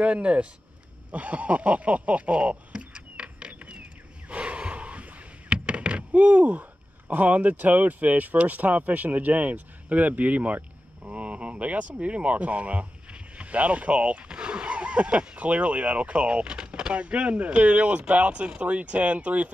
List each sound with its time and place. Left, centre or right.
0.0 s speech: right
1.1 s a sound: right
4.3 s gasp: right
5.5 s speech: right
16.9 s speech: right